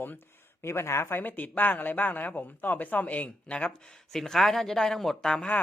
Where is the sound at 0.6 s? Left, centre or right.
Left; by 3.8 s centre.